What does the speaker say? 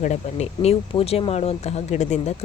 ಬನ್ನಿ. ನೀವು ಪೂಜೆ ಮಾಡುವಂತಹ ಗಿಡದಿಂದ.